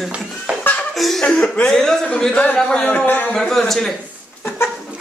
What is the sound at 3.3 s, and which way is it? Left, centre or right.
Speech, centre.